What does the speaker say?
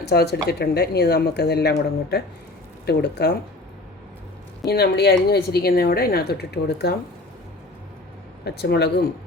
ചതച്ചെടുത്തിട്ടുണ്ട്. ഇനി ഇത് നമുക്കതെല്ലാം കൂടെ അങ്ങോട്ട് ഇട്ട് കൊടുക്കാം. ഇനി നമ്മൾ ഈ അരിഞ്ഞു വെച്ചിരിക്കുന്നതോടെ ഇതിനകത്തോട്ടിട്ട് കൊടുക്കാം. പച്ചമുളകും.